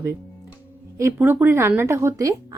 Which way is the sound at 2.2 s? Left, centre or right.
Right.